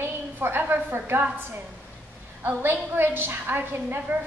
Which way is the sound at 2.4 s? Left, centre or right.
Right.